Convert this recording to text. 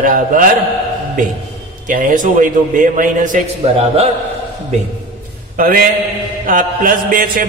બરાબર 2. ત્યાં એ શું વધ્યું? 2 માઇનસ એક્સ બરાબર 2. હવે આ પ્લસ 2 છે.